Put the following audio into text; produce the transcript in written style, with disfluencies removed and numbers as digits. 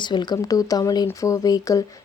Welcome to Tamil Info Vehicle.